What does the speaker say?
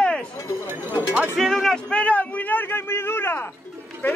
Ha sido una espera muy larga y muy dura. Pero